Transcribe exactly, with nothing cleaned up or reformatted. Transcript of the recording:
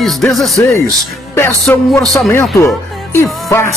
um seis. Peça um orçamento e faça.